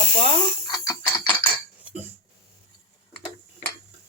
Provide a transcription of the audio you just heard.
பார்ப்போம்.